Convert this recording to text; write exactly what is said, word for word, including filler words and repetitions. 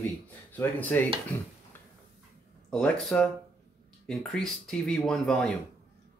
V. So I can say, Alexa, increase T V one volume.